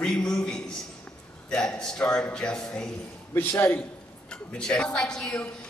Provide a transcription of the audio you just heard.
Three movies that starred Jeff Fahey. Machete. Machete. Like you.